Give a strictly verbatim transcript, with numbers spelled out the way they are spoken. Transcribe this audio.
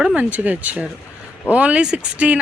కూడా మంచిగా ఇచ్చారు. Only sixteen.